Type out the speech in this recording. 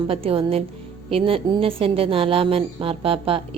51-ൽ ഇന്നസെന്റ് നാലാമൻ മാർപ്പാപ്പ.